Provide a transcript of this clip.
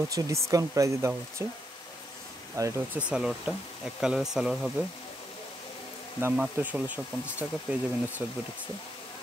হচ্ছে ডিসকাউন্ট প্রাইসে দেওয়া হচ্ছে। আর এটা হচ্ছে সালোয়ারটা, এক কালারের সালোয়ার হবে, দাম মাত্র 1650 টাকা, পেয়ে যাবেন নুসরাত বুটিক্সে।